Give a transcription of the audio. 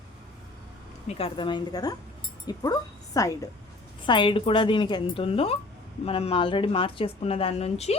మీకు అర్థమైంది కదా. ఇప్పుడు సైడ్ కూడా దీనికి ఎంత ఉందో మనం ఆల్రెడీ మార్క్ చేసుకున్న దాని నుంచి.